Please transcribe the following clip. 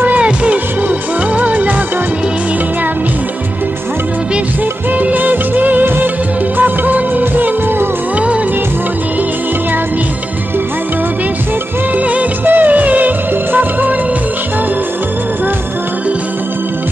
এক শুভ লগনে আমি ভালোবেসে ফেলেছি কখন যে মনে মনে, আমি ভালোবেসে ফেলেছি কখন সঙ্গোপনে।